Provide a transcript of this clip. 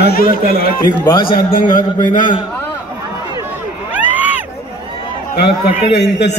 నాకు కూడా చాలా మీకు భాష అర్థం కాకపోయినా చాలా చక్కగా ఇంత.